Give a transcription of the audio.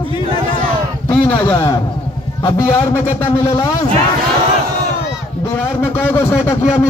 3000। अब बिहार में कितना मिलेला? बिहार में कय गो 100 टकिया?